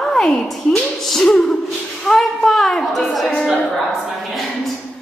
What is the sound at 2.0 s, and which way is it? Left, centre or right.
A child's voice, centre.